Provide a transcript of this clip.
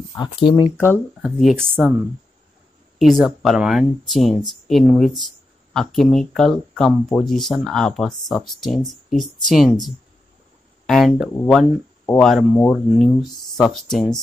A chemical reaction is a permanent change in which a chemical composition of a substance is changed and one or more new substance.